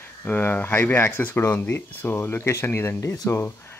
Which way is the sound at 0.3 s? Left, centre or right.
Left.